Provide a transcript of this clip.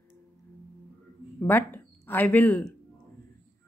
But I will.